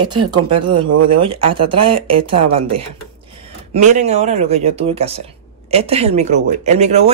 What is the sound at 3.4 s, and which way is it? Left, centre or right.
Speech, centre.